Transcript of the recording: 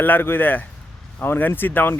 ಎಲ್ಲರಿಗೂ ಇದೆ. ಅವ್ನಿಗೆ ಅನ್ಸಿದ್ದ ಅವ್ನಿಗೆ.